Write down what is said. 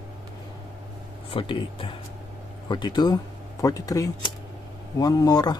48, 42, 43, one more.